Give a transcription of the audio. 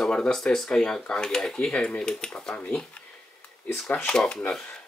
ज़बरदस्त है। इसका यहाँ कहाँ गया कि है मेरे को पता नहीं, इसका शार्पनर।